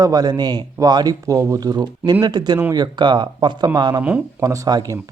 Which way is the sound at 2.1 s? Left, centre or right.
Right.